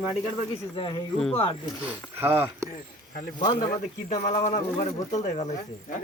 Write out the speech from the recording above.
মাটি কাটবার গেছি যে এই উপহার দিছে। হ্যাঁ। বন্ধ মধ্যে কি দাম মালা বানাবো, ওখানে বোতল দেয় বানাইছে।